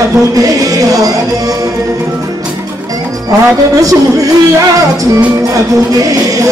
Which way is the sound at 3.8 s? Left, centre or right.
Right.